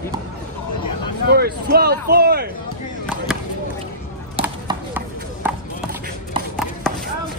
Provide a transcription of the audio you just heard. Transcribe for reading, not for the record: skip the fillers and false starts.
Score is 12-4.